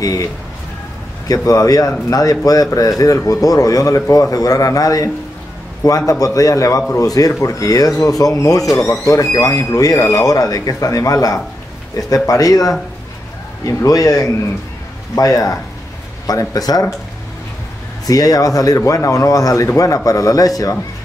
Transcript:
Que todavía nadie puede predecir el futuro. Yo no le puedo asegurar a nadie cuántas botellas le va a producir, porque esos son muchos los factores que van a influir a la hora de que esta animal esté parida. Influyen, vaya, para empezar, si ella va a salir buena o no va a salir buena para la leche, ¿va?